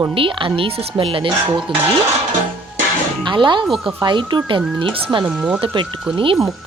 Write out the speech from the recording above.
ఆ నీసు స్మెల్ అనేది పోతుంది. అలా ఒక 5 to 10 minutes మనం మూత పెట్టుకుని ముక్క.